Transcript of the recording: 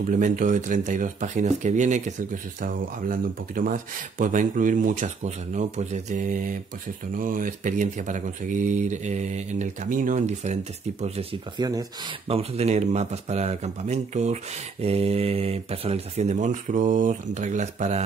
Suplemento de 32 páginas que viene, que es el que os he estado hablando un poquito más, pues va a incluir muchas cosas, ¿no? Pues desde, pues esto, ¿no? Experiencia para conseguir en el camino, en diferentes tipos de situaciones. Vamos a tener mapas para campamentos, personalización de monstruos, reglas para